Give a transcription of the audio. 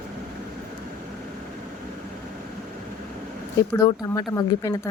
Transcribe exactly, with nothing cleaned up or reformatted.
ఇప్పుడు టమాటా మగ్గిపోయిన.